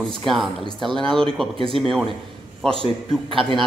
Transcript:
Gli scandali, sti allenatori qua, perché Simeone forse è più catenacciaro.